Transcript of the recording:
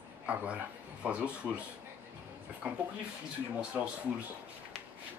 Agora, vou fazer os furos. Vai ficar um pouco difícil de mostrar os furos.